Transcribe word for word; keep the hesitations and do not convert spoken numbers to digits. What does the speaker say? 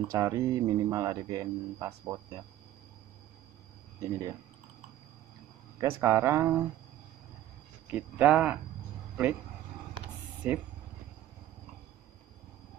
Mencari minimal A D B N password ya. Ini dia. Oke, sekarang kita klik save.